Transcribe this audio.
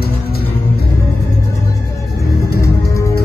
(no speech)